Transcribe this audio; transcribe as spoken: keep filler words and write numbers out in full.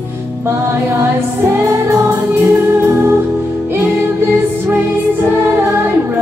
My eyes set on you in this race that I run.